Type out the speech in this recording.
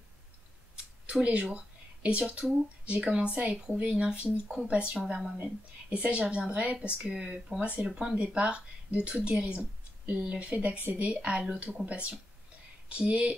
Tous les jours. Et surtout, j'ai commencé à éprouver une infinie compassion envers moi-même. Et ça, j'y reviendrai parce que pour moi, c'est le point de départ de toute guérison. Le fait d'accéder à l'autocompassion, qui est